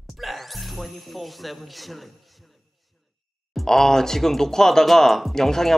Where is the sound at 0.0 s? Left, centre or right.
Centre.